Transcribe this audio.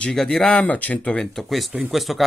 GB di RAM, 120, in questo caso.